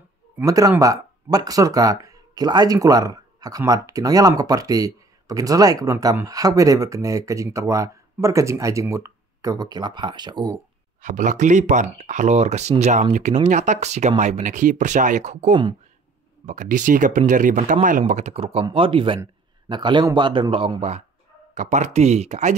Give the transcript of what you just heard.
U Myntri Rangbah bad ka sorkar ki la ai jingkular ha khmat ki nongïalam ka party ba kin sa leh kiba donkam ha kaba ïadei bad kane ka jingtyrwa bad ka jingai jingmut kaba ki la phah sha u. Haba la kylli pat halor ka sienjam jong ki nongñiah taxi kamai ban ïakhih pyrshah ïa ka hukum ba ka DC ka pynjari ban kamai lyngba kata ka rukom odd even, na ka liang u Bah Ardent u la ong ba ka party ka ai